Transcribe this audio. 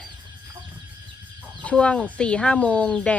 ช่วง 4-5 โมงแด